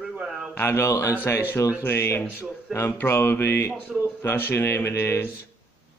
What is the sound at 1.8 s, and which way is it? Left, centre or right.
Speech, left.